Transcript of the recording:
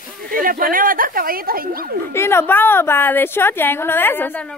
Y le ponemos dos caballitos y nos vamos para de shot ya en uno de esos.